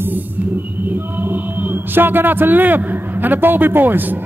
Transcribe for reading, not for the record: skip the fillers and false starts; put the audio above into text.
Shout going out to Liam and the Bulby Boys.